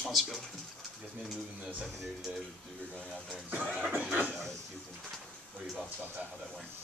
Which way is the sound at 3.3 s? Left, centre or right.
Right.